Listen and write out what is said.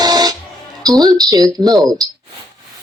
Bluetooth mode.